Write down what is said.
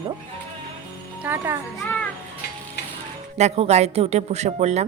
Tata. দেখো গাড়িতে উঠে বসে পড়লাম।